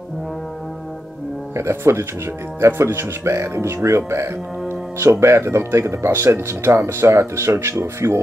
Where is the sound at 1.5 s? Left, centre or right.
Right.